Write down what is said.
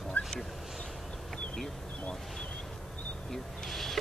Mark, here. Here, Mark. Here.